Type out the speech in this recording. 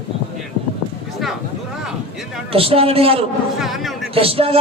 కృష్ణారెడ్డి గారు, కృష్ణ.